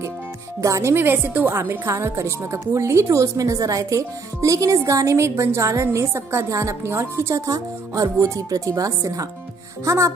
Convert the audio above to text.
गाने में वैसे तो आमिर खान और करिश्मा कपूर लीड रोल्स में नजर आए थे, लेकिन इस गाने में एक बंजारन ने सबका ध्यान अपनी ओर खींचा था और वो थी प्रतिभा सिन्हा। हम।